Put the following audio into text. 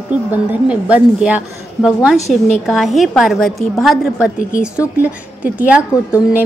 अटूट बंधन में बंध गया। भगवान शिव ने कहा, हे पार्वती, भाद्रपद की शुक्ल तृतीया को तुमने